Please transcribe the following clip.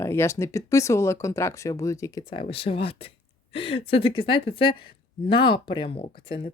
Я ж не підписувала контракт, що я буду тільки це вишивати. Це таки, знаєте, це напрямок. Це не